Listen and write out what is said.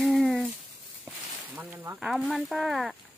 Aman kan, Bang? Aman, Pak.